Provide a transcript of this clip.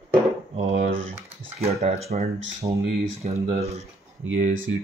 और इसकी अटैचमेंट्स होंगी इसके अंदर। ये सीट।